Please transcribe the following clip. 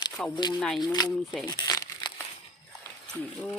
เข้ามุมในมันบ่มีแสง นี่โอ้